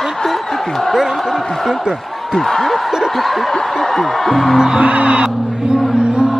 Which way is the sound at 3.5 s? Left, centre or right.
Centre.